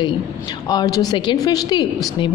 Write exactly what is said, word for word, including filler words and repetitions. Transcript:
गई। और जो सेकेंड फ़िश थी उसने।